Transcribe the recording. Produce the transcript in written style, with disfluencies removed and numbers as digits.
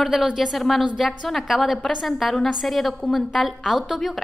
De los 10 hermanos Jackson acaba de presentar una serie documental autobiográfica.